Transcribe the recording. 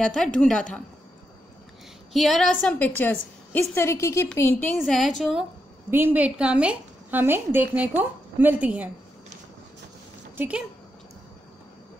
था, ढूंढा था। Here are some pictures. इस तरीके की पेंटिंग्स हैं जो भीमबेटका में हमें देखने को मिलती हैं, ठीक है।